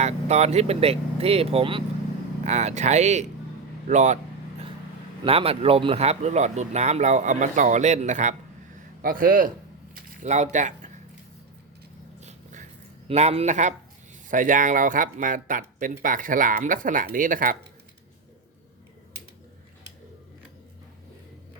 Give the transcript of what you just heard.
ตอนที่เป็นเด็กที่ผม ใช้ หลอด น้ำอัดลมนะครับ หรือหลอดดูดน้ำเราเอามาต่อเล่นนะครับ ก็คือ เราจะ นำนะครับสายยางเราครับมาตัดเป็นปากฉลามลักษณะนี้นะครับ